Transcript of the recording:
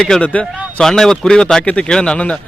ಕೇಳ್ತೈತೆ. So ಅಣ್ಣ ಇವತ್ತು ಕುರಿ ಇವತ್ತು ಹಾಕೈತಿ ಕೇಳೋಣ ಅಣ್ಣನ.